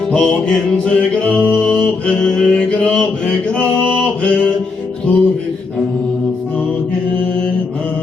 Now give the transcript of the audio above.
Pomiędzy groby, groby, groby, których dawno nie ma.